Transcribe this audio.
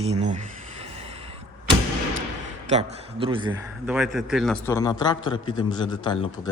Так, друзі, давайте тильна сторона трактора, підемо вже детально подивимося.